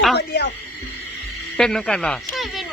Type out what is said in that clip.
คนเดียว เป็นเหมือนกันเหรอ ใช่เป็น